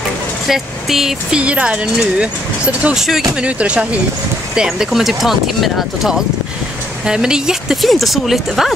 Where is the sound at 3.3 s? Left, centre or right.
Centre.